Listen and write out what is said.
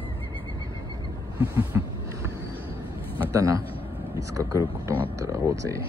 またな。いつか来ることがあったら会おうぜ。